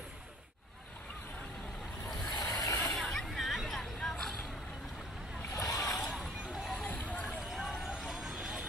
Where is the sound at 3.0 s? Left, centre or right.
Centre.